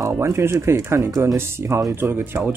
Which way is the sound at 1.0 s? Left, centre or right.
Right.